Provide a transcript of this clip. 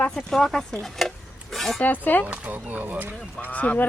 আছে টক আছে, এটা আছে সিলভার।